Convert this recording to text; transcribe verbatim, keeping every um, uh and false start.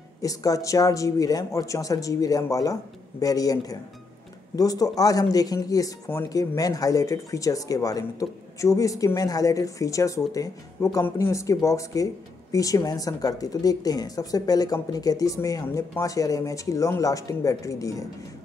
इसका चार G B RAM और चौंसठ G B RAM वाला वेरिएंट है। दोस्तों आज हम देखेंगे कि इस फ़ोन के main highlighted features के बारे में। तो जो भी इसके main highlighted features होते हैं वो कंपनी उसके बॉक्स के पीछे मेंशन करती है। तो देखते हैं। सबसे पहले कंपनी कहती है इसमें हमने पाँच हज़ार एम एच की long lasting battery दी है।